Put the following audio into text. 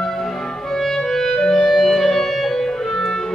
(no speech)